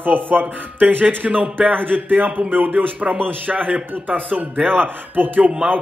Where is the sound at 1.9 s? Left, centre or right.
Right.